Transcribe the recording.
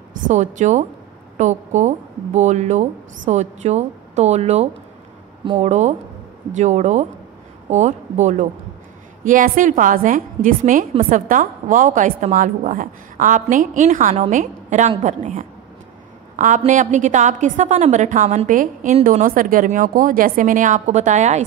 सोचो, टोको, बोलो, सोचो, तोलो, मोड़ो, जोड़ो और बोलो। ये ऐसे अल्फाज हैं जिसमें मसौता वाव का इस्तेमाल हुआ है। आपने इन खानों में रंग भरने हैं। आपने अपनी किताब के सफ़ा नंबर 58 पे इन दोनों सरगर्मियों को, जैसे मैंने आपको बताया,